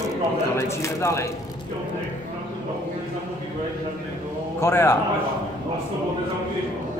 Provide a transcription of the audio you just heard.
No to lecimy dalej. Korea.